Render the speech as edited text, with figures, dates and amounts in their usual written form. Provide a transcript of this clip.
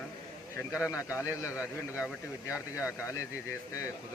శంకరన్న కాలేజీలో చదివిండు కాబట్టి విద్యార్థిగా ఆ కాలేజీ చేస్తే.